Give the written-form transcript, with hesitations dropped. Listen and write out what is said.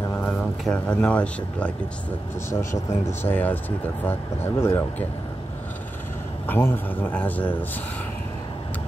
I don't care. I know I should, like, it's the social thing to say as teeth are fucked, but I really don't care. I want to fuck them as is.